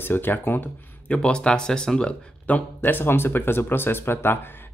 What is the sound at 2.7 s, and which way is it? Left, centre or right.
Speech, left.